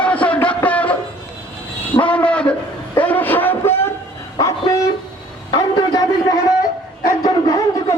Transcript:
Doctor Mohammad Yunus সাহেবকে আপনি আন্তর্জাতিক মহলে একজন গ্রহণযোগ্য।